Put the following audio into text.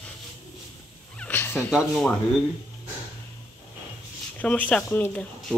Sentado numa rede. Deixa eu mostrar a comida.